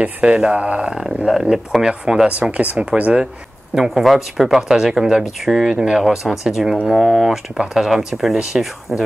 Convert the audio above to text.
Fait les premières fondations qui sont posées. Donc on va un petit peu partager comme d'habitude mes ressentis du moment, je te partagerai un petit peu les chiffres.